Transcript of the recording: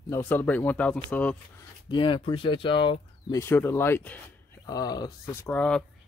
You know, celebrate 1,000 subs. Again, appreciate y'all. Make sure to like, subscribe,